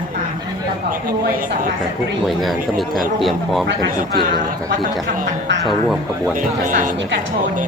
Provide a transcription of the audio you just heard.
ต่างๆอันประกอบด้วยสภา นะครับทุกหน่วยงานก็มีการเตรียมพร้อมกันจริงๆเลยนะครับที่จะเข้าร่วมขบวนในครั้งนี้นะครับ ชน